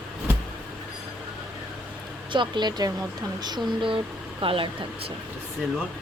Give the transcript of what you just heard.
চকলেটের মধ্যে অনেক সুন্দর কালার থাকছে। সেলোয়ার।